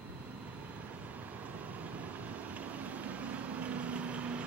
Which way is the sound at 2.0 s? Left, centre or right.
Right.